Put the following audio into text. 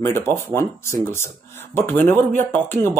Made up of one single cell. But whenever we are talking about